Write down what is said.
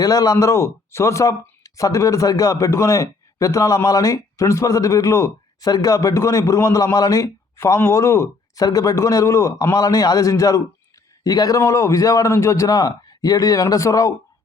డీలర్లు అందరూ source of certificate సరిగ్గా పెట్టుకుని విత్తనాలు అమ్మాలని, ప్రిన్సిపల్ సర్టిఫికేట్లు సరిగ్గా పెట్టుకొని పురుగు మందులు అమ్మాలని, ఫామ్ ఓలు సరిగ్గా పెట్టుకుని ఎరువులు అమ్మాలని ఆదేశించారు. ఈ కార్యక్రమంలో విజయవాడ నుంచి వచ్చిన ఏడీఏ వెంకటేశ్వరరావు,